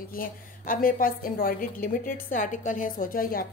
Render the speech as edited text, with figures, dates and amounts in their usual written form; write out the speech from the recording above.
की हैं। अब मेरे पास एम्ब्रॉयडर्ड लिमिटेड से आर्टिकल है, सोचा ये।